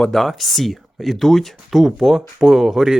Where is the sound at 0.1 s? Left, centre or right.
Centre.